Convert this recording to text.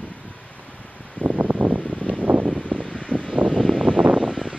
(no speech)